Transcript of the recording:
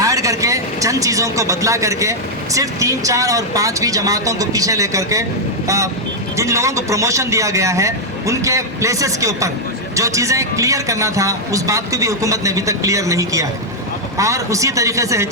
Add करके चंद चीज़ों को बदला करके सिर्फ 3, 4 और 5वीं जमातों को पीछे लेकर के जिन लोगों को प्रमोशन दिया गया है उनके प्लेसेस के ऊपर जो चीज़ें क्लियर करना था उस बात को भी हुकूमत ने अभी तक क्लियर नहीं किया है। और उसी तरीके से।